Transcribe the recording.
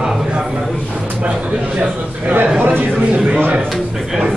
Ребят, можете из меня приезжать.